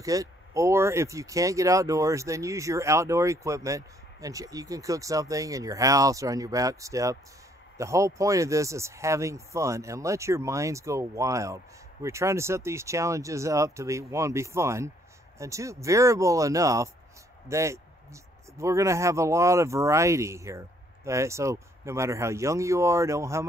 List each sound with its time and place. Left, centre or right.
0.0 s speech: centre